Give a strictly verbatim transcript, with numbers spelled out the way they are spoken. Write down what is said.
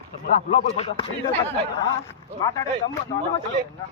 రా, లోపల పోతా. మాట్లాడే దమ్ము.